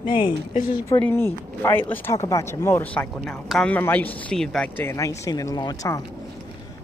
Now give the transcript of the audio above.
Dang, this is pretty neat. All right, let's talk about your motorcycle now. I remember I used to see it back then. I ain't seen it in a long time.